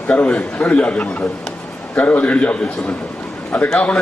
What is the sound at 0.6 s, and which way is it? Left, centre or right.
A man's voice, centre.